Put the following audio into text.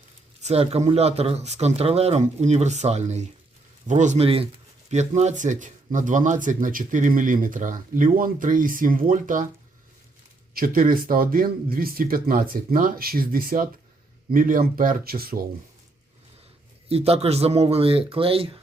Це акумулятор з контролером універсальний в розмірі 15 на 12 на 4 мм. Ліон 3,7 вольта 401 215 на 60 мАч. І також замовили клей.